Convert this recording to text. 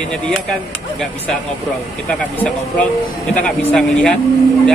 Dia kan nggak bisa ngobrol, kita nggak bisa ngobrol, kita nggak bisa melihat.